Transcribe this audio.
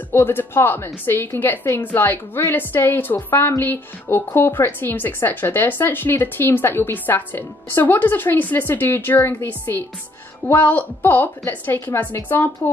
Or the department. So you can get things like real estate or family or corporate teams, etc. They're essentially the teams that you'll be sat in. So what does a trainee solicitor do during these seats? Well, Bob, let's take him as an example.